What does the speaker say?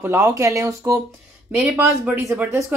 पुलाव कह लें उसको। मेरे पास बड़ी ज़बरदस्त।